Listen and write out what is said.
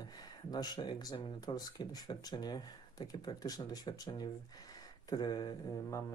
Nasze egzaminatorskie doświadczenie, takie praktyczne doświadczenie, które mamy.